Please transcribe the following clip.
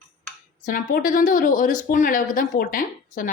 So நான் போட்டது வந்து ஒரு ஸ்பூன் அளவுக்கு தான் போட்டேன். ஸோ.